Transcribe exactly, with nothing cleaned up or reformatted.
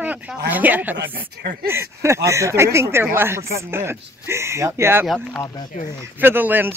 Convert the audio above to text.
I don't know, but I bet there is. I bet there is for, I think there was. yeah, For cutting limbs. Yep, Yep. Yep, yep. I bet there is. For the limbs.